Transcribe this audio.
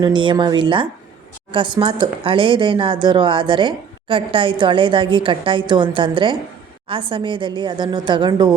ನಿಯಮವಿಲ್ಲ. ಅಕಸ್ಮಾತ್ ಹಳೇದೇನಾದರೂ ಆದರೆ ಕಟ್ಟಾಯಿತು, ಹಳೇದಾಗಿ ಕಟ್ಟಾಯಿತು ಅಂತಂದರೆ ಆ ಸಮಯದಲ್ಲಿ ಅದನ್ನು ತಗೊಂಡು.